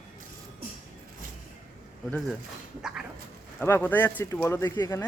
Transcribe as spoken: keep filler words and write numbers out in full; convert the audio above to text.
উঠেছে? বাবা, কোথায় যাচ্ছি একটু বলো দেখি এখানে।